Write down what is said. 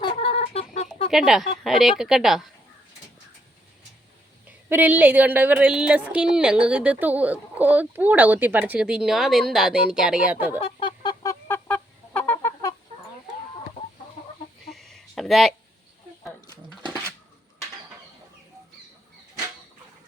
കണ്ടോ അവരെയൊക്കെ കണ്ടോ? ഇവരെല്ലാം ഇത് കണ്ടോ, ഇവരെല്ലാം സ്കിൻ അങ്ങ് ഇത് പൂട കൊത്തി പറിച്ച് തിന്നും. അതെന്താന്ന് എനിക്കറിയാത്തത്. അതാ.